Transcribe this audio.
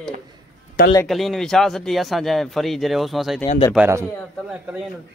تلے قالین وچھا سٹی، اساں جے فری جیڑھے ہوسوں، اساں اتھے اندر پئے رہسوں۔ تلے قالین۔